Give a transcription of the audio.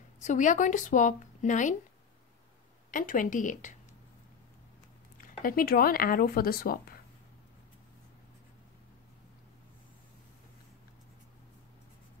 So we are going to swap 9 and 28. Let me draw an arrow for the swap.